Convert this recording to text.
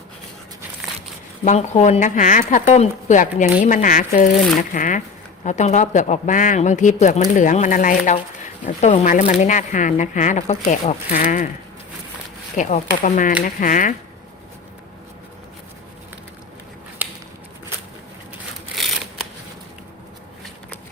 บางคนนะคะ ถ้าต้มเปลือกอย่างนี้มันหนาเกินนะคะ เราต้องลอกเปลือกออกบ้าง บางทีเปลือกมันเหลืองมันอะไรเราต้มออกมาแล้วมันไม่น่าทานนะคะ เราก็แกะออกค่ะ แกะออกพอประมาณนะคะ